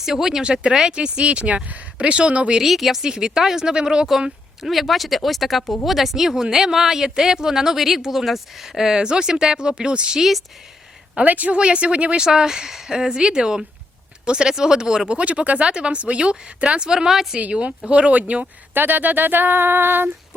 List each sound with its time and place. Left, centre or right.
0.0 s speech: centre
0.4 s speech: centre
2.6 s speech: centre
10.2 s speech: centre
11.2 s speech: right; by 17.3 s centre
17.5 s speech: right
18.7 s a sound: right